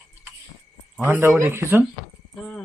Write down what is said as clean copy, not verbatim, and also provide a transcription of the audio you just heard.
अंडा उड्या खिचून.